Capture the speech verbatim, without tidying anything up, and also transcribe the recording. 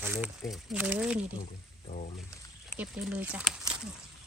เริ่มเตะ เลยนี่ดิ นี่ดิโตมัน เก็บได้เลยจ้ะ